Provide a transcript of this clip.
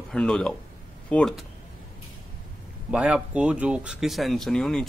Offend हो जाओ। Fourth, भाई आपको जोक्स की सेंस नहीं होनी।